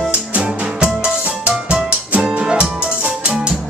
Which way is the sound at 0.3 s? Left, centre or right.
Right.